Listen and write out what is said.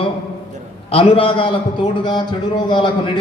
అనురాగాలకు తోడుగా చెడు రోగాలకు.